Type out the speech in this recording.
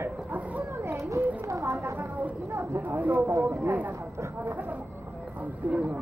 あそこのね、2匹の真ん中の大きな標高みたいな。